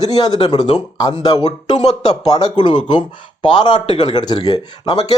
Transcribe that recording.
ரஜினிகாந்திடமிருந்தும் அந்த ஒட்டுமொத்த படக்குழுவுக்கும் பாராட்டுகள் கிடைச்சிருக்கு. நமக்கே.